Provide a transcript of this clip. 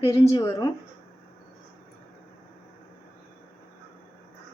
பிரிஞ்சு வரும்.